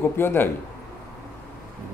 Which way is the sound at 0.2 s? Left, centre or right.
Left.